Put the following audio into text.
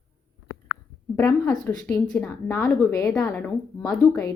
బ్రహ్మ సృష్టించిన 4 వేదాలను మధు.